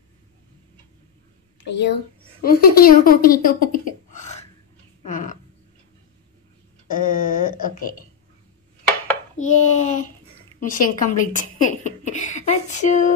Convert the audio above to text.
അയ്യോ, ആ, ഓക്കെ, ഏ, മിഷൻ കംപ്ലീറ്റ്. അച്ചു.